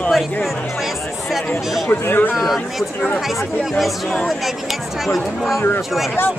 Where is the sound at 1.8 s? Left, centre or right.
Left.